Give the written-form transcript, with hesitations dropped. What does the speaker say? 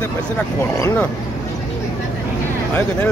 Parece la corona. Hay que tener.